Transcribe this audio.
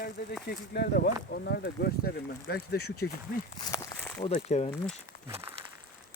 Yerde de kekikler de var. Onları da gösteririm ben. Belki de şu kekik mi? O da kevenmiş.